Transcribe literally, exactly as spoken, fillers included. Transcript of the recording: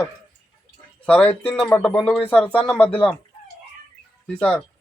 Sir, এই তিন নাম্বারটা বন্ধ করি স্যার, চার নাম্বার দিলাম। জি স্যার।